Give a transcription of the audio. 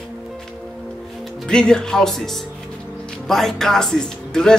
Building houses, buy cars, dress.